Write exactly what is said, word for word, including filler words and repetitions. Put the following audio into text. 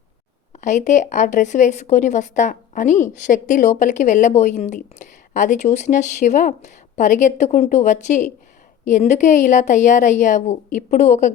అయితే ఆ డ్రెస్ వేసుకొని వస్తా అని శక్తి లోపలికి వెళ్ళబోయింది. అది చూసిన శివ పరిగెత్తుకుంటూ వచ్చి, ఎందుకే ఇలా తయారయ్యావు? ఇప్పుడు ఒక.